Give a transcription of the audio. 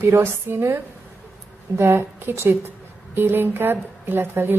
Piros színű, de kicsit élénkebb, illetve